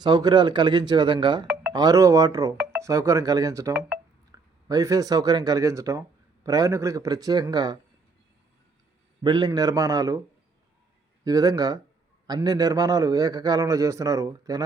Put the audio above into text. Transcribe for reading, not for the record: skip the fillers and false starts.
సౌకర్యాలు కలిగించే విధంగా ఆర్ఓ వాటరు సౌకర్యం కలిగించటం, వైఫై సౌకర్యం కలిగించటం, ప్రయాణికులకి ప్రత్యేకంగా బిల్డింగ్ నిర్మాణాలు, ఈ విధంగా అన్ని నిర్మాణాలు ఏకకాలంలో చేస్తున్నారు.